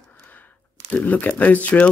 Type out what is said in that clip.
Look at those drills.